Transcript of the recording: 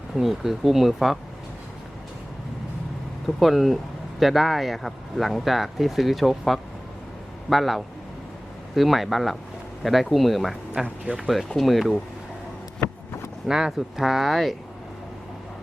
นี่คือคู่มือ Fox ทุกคนจะได้อะครับ หลังจากที่ซื้อโช้ค Fox บ้านเรา ซื้อใหม่บ้านเรา จะได้คู่มือมา อ่ะ เดี๋ยวเปิดคู่มือดู หน้าสุดท้าย